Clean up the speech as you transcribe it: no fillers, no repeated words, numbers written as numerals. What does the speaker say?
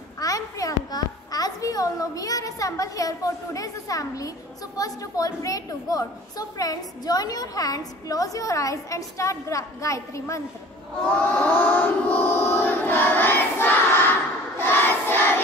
I am Priyanka. As we all know, we are assembled here for today's assembly. So first of all, pray to God. So friends, join your hands, close your eyes and start Gayatri Mantra. Om.